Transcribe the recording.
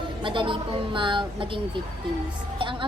Madali pong maging victims. Ang